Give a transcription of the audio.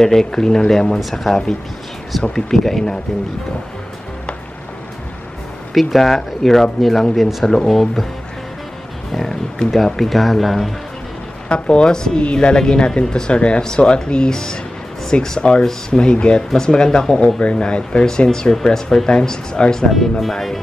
Directly ng lemon sa cavity. So, pipigain natin dito. Piga, i-rub niyo lang din sa loob. Yan, piga-piga lang. Tapos, ilalagay natin to sa ref. So, at least 6 hours mahigit. Mas maganda kung overnight. Pero since we're pressed for time, 6 hours natin mamarinate.